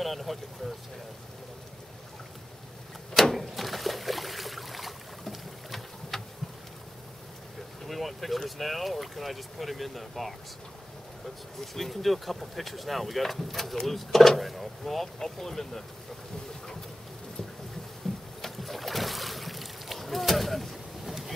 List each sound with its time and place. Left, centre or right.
0.0 s speech: centre
3.3 s a sound: centre
7.8 s speech: centre
11.6 s speech: centre
18.1 s boat: centre
18.4 s boat: centre